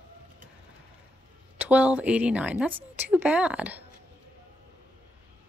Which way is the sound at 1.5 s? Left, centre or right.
Centre.